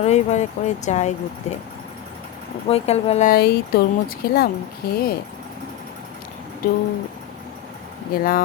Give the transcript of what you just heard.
রবিবারে করে যাই ঘুরতে। বৈকালবেলায় তরমুজ খেলাম, খেয়ে একটু গেলাম।